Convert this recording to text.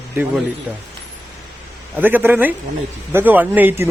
അടിപൊളി ട്ടാ. അതൊക്കെ എത്രയാണ്? 180. ഇതൊക്കെ 180.